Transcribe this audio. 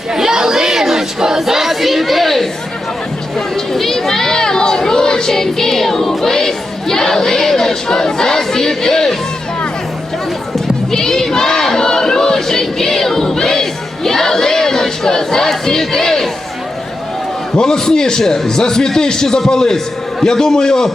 Ялиночко, засвітись! Візьмемо рученьки увись, ялиночко, засвітись! Візьмемо рученьки увись, ялиночко, засвітись! Голосніше, засвітись чи запались. Я думаю,